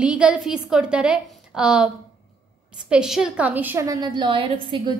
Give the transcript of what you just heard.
Legal fees ಕೊಡ್ತಾರೆ, special commission ಅನ್ನೋದು ಲಾಯರ್ಗೆ ಸಿಗುತ್ತೆ.